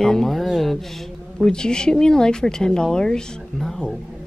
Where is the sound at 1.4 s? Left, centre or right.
Centre.